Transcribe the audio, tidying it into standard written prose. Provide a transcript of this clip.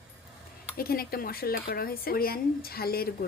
এখানে একটা মশলা করা হয়েছে, কোরিয়ান ঝালের গুঁড়ো।